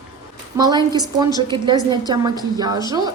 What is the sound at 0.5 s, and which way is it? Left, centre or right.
A woman's voice, centre.